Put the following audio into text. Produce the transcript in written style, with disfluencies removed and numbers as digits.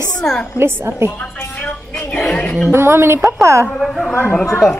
Please, ate. Mo ni Papa. Ano kita?